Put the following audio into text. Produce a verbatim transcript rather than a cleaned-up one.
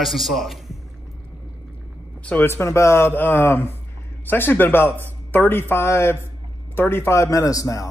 Nice and soft. So it's been about, um, it's actually been about thirty-five, thirty-five minutes now.